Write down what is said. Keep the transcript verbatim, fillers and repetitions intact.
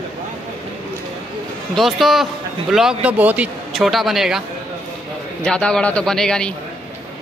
दोस्तों ब्लॉग तो बहुत ही छोटा बनेगा, ज़्यादा बड़ा तो बनेगा नहीं।